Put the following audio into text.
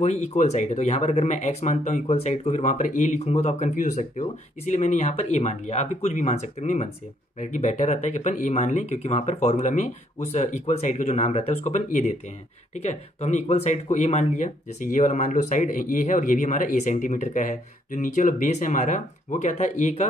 वही equal side है। तो यहाँ पर अगर मैं एक्स मानता हूँ इक्वल साइड को, फिर वहाँ पर ए लिखूंगा तो आप कंफ्यूज हो सकते हो, इसीलिए मैंने यहाँ पर ए मान लिया। आप भी कुछ भी मान सकते हो अपने मन से, बल्कि बेटर रहता है कि अपन ए मान लें, क्योंकि वहाँ पर फॉर्मूला में उस इक्वल साइड का जो नाम रहता है उसको अपन ए देते हैं, ठीक है। तो हमने इक्वल साइड को ए मान लिया, जैसे ये वाला मान लो साइड ए है और ये भी हमारा ए सेंटीमीटर का है। जो नीचे वाला बेस है हमारा वो क्या था, ए का।